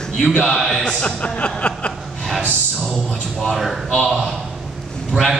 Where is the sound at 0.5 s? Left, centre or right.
Centre.